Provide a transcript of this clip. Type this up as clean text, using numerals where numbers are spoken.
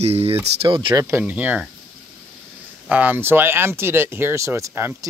It's still dripping here. So I emptied it here, so it's empty.